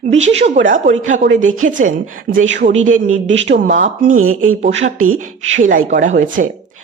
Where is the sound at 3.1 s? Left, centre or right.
Right.